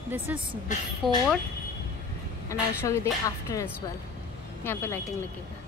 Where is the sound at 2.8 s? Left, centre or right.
Centre.